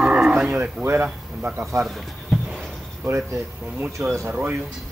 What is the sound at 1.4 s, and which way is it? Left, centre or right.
Speech, right.